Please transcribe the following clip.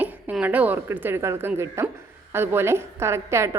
നിങ്ങളുടെ ഓർക്കിഡ് ചെടികൾക്കും കിട്ടും. അതുപോലെ കറക്റ്റായിട്ടുള്ള.